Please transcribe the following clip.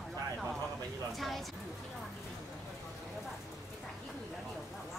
ใช่บางท่อก็ไปที่รอน ใช่อยู่ที่รอนดีแล้วแบบไปจัดที่อื่นแล้วเดี๋ยวแบบว่า